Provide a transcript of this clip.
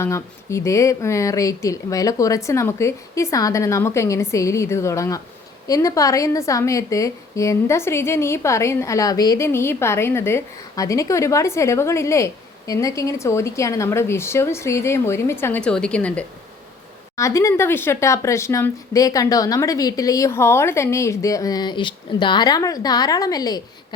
വാങ്ങാം, ഇതേ റേറ്റിൽ വില കുറച്ച് നമുക്ക് ഈ സാധനം നമുക്കെങ്ങനെ സെയിൽ ചെയ്ത് തുടങ്ങാം എന്ന് പറയുന്ന സമയത്ത്, എന്താ ശ്രീജ നീ പറയുന്ന, അല്ല വേദ നീ പറയുന്നത്, അതിനൊക്കെ ഒരുപാട് ചിലവുകളില്ലേ എന്നൊക്കെ ഇങ്ങനെ ചോദിക്കുകയാണ്. നമ്മുടെ വിശ്വവും ശ്രീജയും ഒരുമിച്ച് അങ്ങ് ചോദിക്കുന്നുണ്ട്. അതിനെന്താ വിശ്വട്ടാ പ്രശ്നം? ദേ കണ്ടോ, നമ്മുടെ വീട്ടിലെ ഈ ഹാള് തന്നെ ധാരാളമല്ലേ?